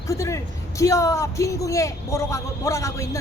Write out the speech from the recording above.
그들을 기아와 빈궁에 몰아가고 있는.